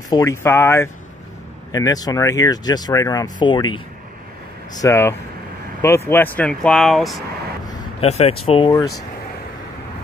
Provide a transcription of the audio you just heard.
45, and this one right here is just right around 40. So both Western plows, FX4s.